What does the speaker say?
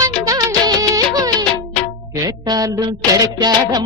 வந்தாளே. கேட்டாலும் கிடைக்காத.